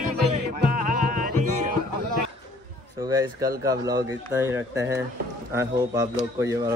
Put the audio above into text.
So guys कल का vlog इतना ही रखते हैं। I hope आप लोग को ये वाला।